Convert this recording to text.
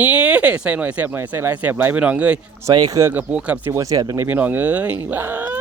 ใส่หน่อยแซ่บหน่อยใส่หลายแซ่บหลายพี่น้องเอ้ยใส่เครื่องกระปุกครับสิบ่แซ่บจังได๋พี่น้องเอ้ยว้า